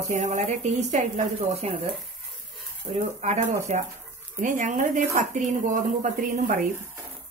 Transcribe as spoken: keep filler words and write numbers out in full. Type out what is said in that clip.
ദോശയാണ്, വളരെ ടേസ്റ്റ് ആയിട്ടുള്ള ഒരു ദോശയാണിത്, ഒരു അട ദോശ. പിന്നെ ഞങ്ങളിതിനെ പത്തിരിന്ന്, ഗോതമ്പ് പത്തിരി എന്നും പറയും.